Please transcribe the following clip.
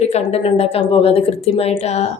Content ഉണ്ടാക്കാൻ പോകാതെ കൃത്യമായിട്ട് ആ.